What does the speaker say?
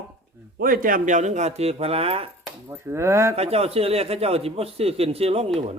โอ้ย แต้มเดียวหนึ่งก็ถืกพะละ บ่ถืก เขาเจ้าซื้อเลข เขาเจ้าสิบ่ซื้อขึ้นซื้อลงอยู่บ่